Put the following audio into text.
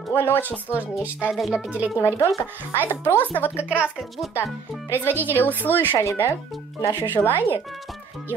Он очень сложный, я считаю, для пятилетнего ребенка. А это просто вот как раз как будто производители услышали, да, наше желание. И